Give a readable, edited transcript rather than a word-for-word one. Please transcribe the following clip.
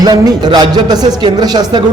महिलांनी राज्य तसेच केंद्र शासनाकडून.